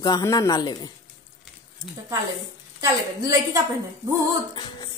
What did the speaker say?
गहना ना लेवे। तो का लेबे, का लेबे? लड़की का पहने भूत।